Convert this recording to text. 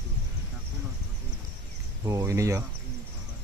Oh, ini ya.